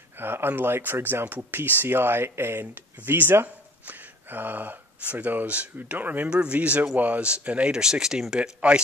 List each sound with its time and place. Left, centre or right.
0.2 s speech: right
0.9 s speech: right
1.2 s speech: right
6.2 s speech: right
8.5 s speech: right